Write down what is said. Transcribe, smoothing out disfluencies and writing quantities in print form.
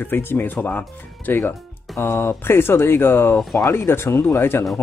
飞机没错吧？啊，这个配色的一个华丽的程度来讲的话。